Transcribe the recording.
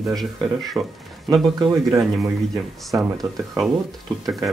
Даже хорошо. На боковой грани мы видим сам этот эхолот. Тут такая